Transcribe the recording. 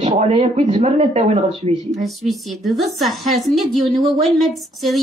Lecɣal-aya akk i zemren ad t-awin ɣer suicide. Suicide. D ṣṣeḥ, tenniḍ-d yiwen n wawal, ma d-testeqsiḍ.